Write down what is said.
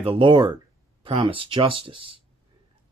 The Lord promised justice.